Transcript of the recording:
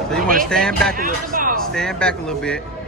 So you want to stand back a little bit.